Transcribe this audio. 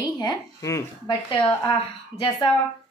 है, बट जैसा।